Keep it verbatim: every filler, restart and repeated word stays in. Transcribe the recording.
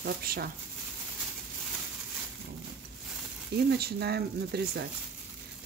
Лапша. Вот. И начинаем надрезать.